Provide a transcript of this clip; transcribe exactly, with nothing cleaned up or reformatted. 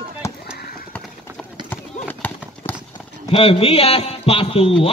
Hermias, pass to.